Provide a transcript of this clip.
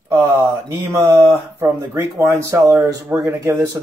Nima from the Greek Wine Cellars. We're going to give this a